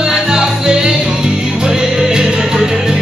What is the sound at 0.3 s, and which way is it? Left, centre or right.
Music, centre.